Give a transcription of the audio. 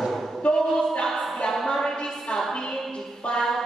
Those that their marriages are being defiled.